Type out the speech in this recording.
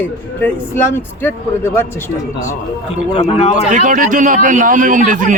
এটা Islamic state করে দেবার চেষ্টা করছে। রেকর্ডের জন্য আপনার নাম এবং ডেজিগনেশন।